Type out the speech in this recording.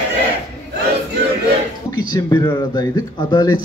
Hukuk için bir aradaydık. Adalet.